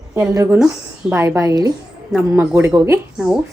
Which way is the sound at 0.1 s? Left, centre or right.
Centre.